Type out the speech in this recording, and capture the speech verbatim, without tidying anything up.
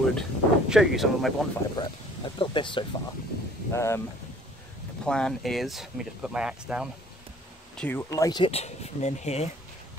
Would show you some of my bonfire prep. I've built this so far. Um, the plan is, let me just put my axe down, to light it from in here.